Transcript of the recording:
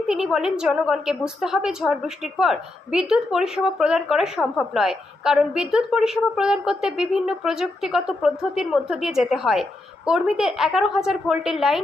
তিনি বলেন, জনগণকে বুঝতে হবে ঝড় বৃষ্টির পর বিদ্যুৎ পরিষেবা প্রদান করা সম্ভব নয়, কারণ বিদ্যুৎ পরিষেবা প্রদান করতে বিভিন্ন প্রযুক্তিগত পদ্ধতির মধ্য দিয়ে যেতে হয়। কর্মীদের 11,000 ভোল্টের লাইন।